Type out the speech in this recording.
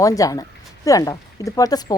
സ്പോഞ്ചാണ്. ഇത് കണ്ടോ, ഇതുപോലത്തെ.